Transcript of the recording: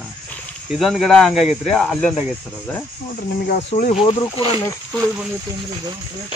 ಇದೊಂದು ಗಿಡ ಹಂಗಾಗೈತ್ರಿ, ಅಲ್ಲೊಂದು ಆಗೈತೆ ಸರ್ ಅದು. ನೋಡ್ರಿ, ನಿಮಗೆ ಆ ಸುಳಿ ಹೋದ್ರೂ ಕೂಡ ನೆಕ್ಸ್ಟ್ ಸುಳಿ ಬಂದೈತಿ ಅಂದ್ರೆ ಇದು.